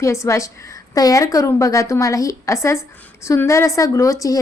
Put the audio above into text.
Face wash तयार करून बघा, तुम्हालाही असाच सुंदर असा ग्लो चेहरा.